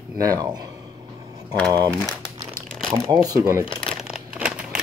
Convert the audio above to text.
Now, I'm also going to